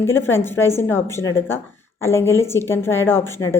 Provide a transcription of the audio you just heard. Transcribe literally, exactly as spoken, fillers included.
French ഫ്രൈസിന്റെ option എടുക്കുക, അല്ലെങ്കിൽ chicken ഫ്രൈയുടെ option എടുക്കുക.